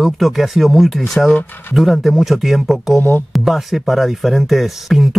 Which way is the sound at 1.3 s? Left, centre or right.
Left.